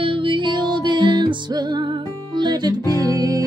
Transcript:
will be answer, let it be.